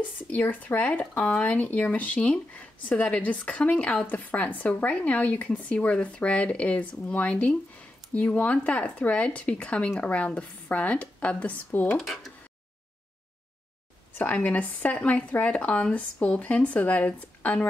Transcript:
Your thread on your machine so that it is coming out the front. So right now you can see where the thread is winding. You want that thread to be coming around the front of the spool. So I'm going to set my thread on the spool pin so that it's unwrapped.